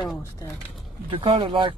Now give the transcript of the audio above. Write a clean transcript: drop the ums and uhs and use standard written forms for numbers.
Dakota like.